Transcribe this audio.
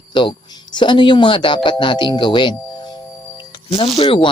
Itlog. So ano yung mga dapat nating gawin? Number